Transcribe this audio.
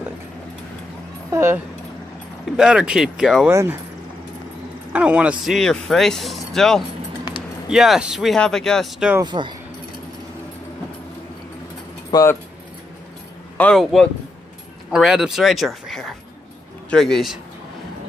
You better keep going. I don't want to see your face still. Yes, we have a guest over. But I don't want a random stranger over here. Drink these.